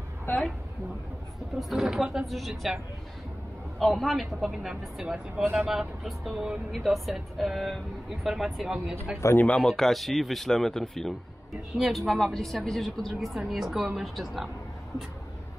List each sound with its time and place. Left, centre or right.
1.6 s speech: centre
3.8 s speech: centre
9.2 s speech: left
9.6 s speech: centre